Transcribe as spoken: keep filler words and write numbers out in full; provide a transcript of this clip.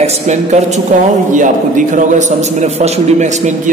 Explain कर चुका हूँ, ये आपको दिख रहा होगा सम्स मैंने फर्स्ट वीडियो में एक्सप्लेन किया।